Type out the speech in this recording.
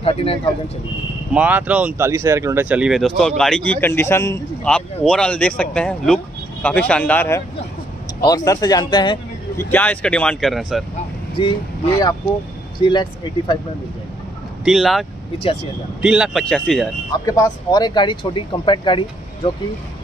39,000 चली हुई। मात्र 39,000 किलोमीटर चली हुई है दोस्तों। और गाड़ी की कंडीशन आप ओवरऑल देख सकते हैं, लुक काफ़ी शानदार है। और सर से जानते हैं कि क्या इसका डिमांड कर रहे हैं सर। जी, ये आपको 3 लैक्स 85 में मिल जाएगी। 3 लाख 85,000। 3,85,000। आपके पास और एक गाड़ी, छोटी कम्पैक्ट गाड़ी, जो कि